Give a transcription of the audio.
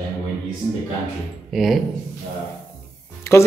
When he's in the country. Because